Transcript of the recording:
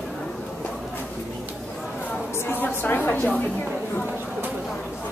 Excuse me, I'm sorry to cut you off.